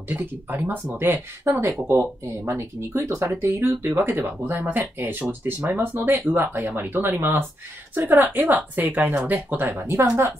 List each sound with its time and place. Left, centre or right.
0.1 s speech: right
1.5 s speech: right
9.8 s speech: right